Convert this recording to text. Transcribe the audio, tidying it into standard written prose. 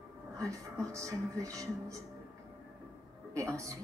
Ralph porte sa nouvelle chemise. Et ensuite?